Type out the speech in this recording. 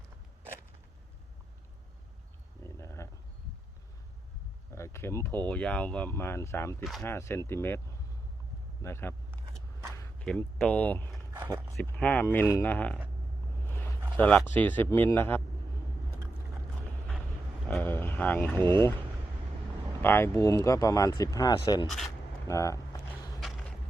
นี่นะฮะ เข็มโผล่ยาวประมาณ 35 เซนติเมตร นะครับ เข็มโต 65 มิลนะฮะ สลัก 40 มิลนะครับ ห่างหู ปลายบูมก็ประมาณ 15 เซน นะฮะ